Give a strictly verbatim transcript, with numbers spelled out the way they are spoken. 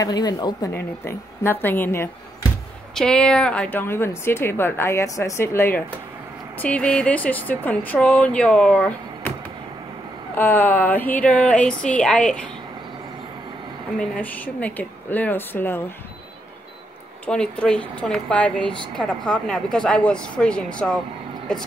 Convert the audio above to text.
Haven't even opened anything. Nothing in here. Chair, I don't even sit here, but I guess I sit later. T V, this is to control your uh, heater, A C. I, I mean, I should make it a little slower. twenty-three, twenty-five is kind of hot now because I was freezing, so it's